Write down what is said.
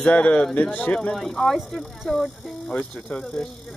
Is that a midshipman? Oyster toadfish. Oyster toadfish?